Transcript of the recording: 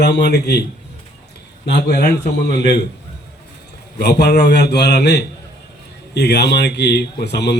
గ్రామానికి నాకు ఎలాంటి సంబంధం లేదు. గోపాలరావు గారి ద్వారానే ఈ గ్రామానికి సంబంధం.